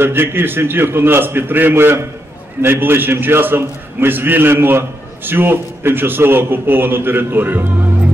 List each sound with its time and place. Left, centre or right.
0.0 s a man's voice: right